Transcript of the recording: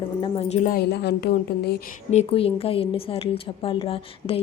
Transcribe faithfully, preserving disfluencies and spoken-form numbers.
ఉన్న మంజుల ఇలా అంటూ ఉంటుంది, నీకు ఇంకా ఎన్నిసార్లు చెప్పాలిరా?